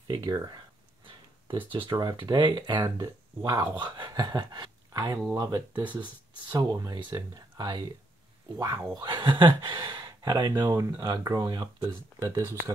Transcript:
Figure. This just arrived today, and wow, I love it. This is so amazing. Wow. Had I known growing up that this was going